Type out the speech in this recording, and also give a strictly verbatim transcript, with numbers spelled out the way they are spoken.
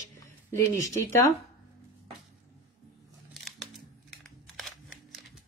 Liniștită.